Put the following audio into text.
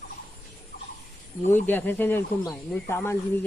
মুই দেখেছেন এরকম ভাই, মুই তামান জিনিস।